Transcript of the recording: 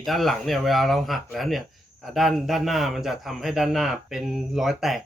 ด้านหลังเนี่ยเวลาเราหักแล้วเนี่ยด้านหน้ามันจะทำให้ด้านหน้าเป็นรอยแตก